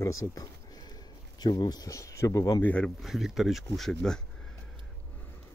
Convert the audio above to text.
Красоту. Все бы вам, Игорь Викторович, кушать, да?